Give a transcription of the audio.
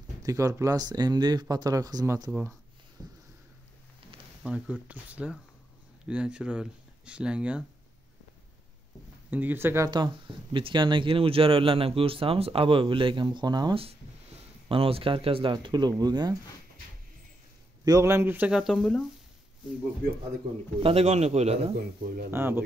Dekor Plus MDF потолок xizmati bor. Mana ko'rib turibsizlar. Juda chiroyli ishlangan. Endi gipsokarton bitgandan keyin u jarayonlarni ham ko'rsatamiz. Обои bo'layotgan bu xonamiz. Mana hozir karkaslar to'liq bo'lgan. Bu yoqlar ham gipsokarton bo'ladimi? Bu yoq подоконник qo'yiladi. Подоконник qo'yiladi. Подоконник qo'yiladi. Ha, bu.